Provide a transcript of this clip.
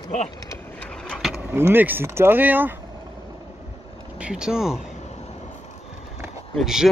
Le mec, c'est taré, hein. Putain. Mec, jamais.